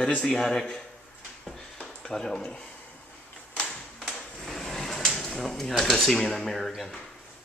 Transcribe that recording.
That is the attic. God help me. No, you're not going to see me in that mirror again.